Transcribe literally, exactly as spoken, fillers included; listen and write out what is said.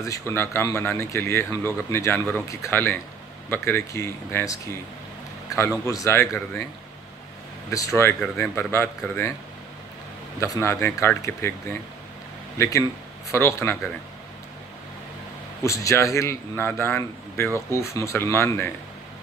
साजिश को नाकाम बनाने के लिए हम लोग अपने जानवरों की खालें, बकरे की, भैंस की खालों को ज़ाया कर दें, डिस्ट्रॉय कर दें, बर्बाद कर दें, दफना दें, काट के फेंक दें, लेकिन फ़रोख्त ना करें। उस जाहिल, नादान, बेवकूफ़ मुसलमान ने।